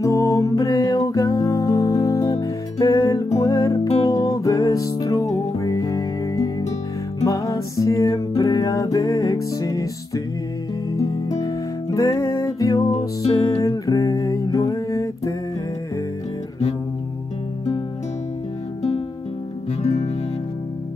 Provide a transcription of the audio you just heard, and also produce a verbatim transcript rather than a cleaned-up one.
Nombre hogar, el cuerpo destruir, mas siempre ha de existir de Dios el reino eterno.